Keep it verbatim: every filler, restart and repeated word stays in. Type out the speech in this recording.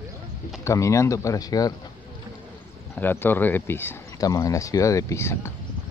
Caminando para llegar a la Torre de Pisa. Estamos en la ciudad de Pisa.